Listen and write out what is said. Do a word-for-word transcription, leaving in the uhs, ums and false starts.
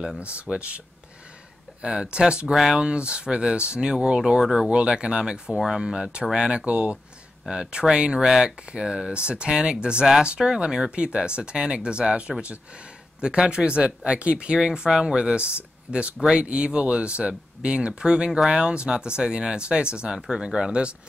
Which uh, test grounds for this New World Order, World Economic Forum, uh, tyrannical uh, train wreck, uh, satanic disaster. Let me repeat that, satanic disaster, which is the countries that I keep hearing from where this, this great evil is uh, being the proving grounds. Not to say the United States is not a proving ground of this.